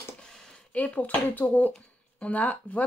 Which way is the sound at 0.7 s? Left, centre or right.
Left.